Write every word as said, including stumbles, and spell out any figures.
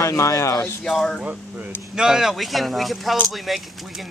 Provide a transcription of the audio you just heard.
Behind my house. Yard. What bridge? No, no, no. We can we could probably make we can.